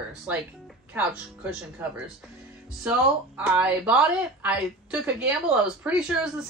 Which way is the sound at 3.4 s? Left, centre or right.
Centre.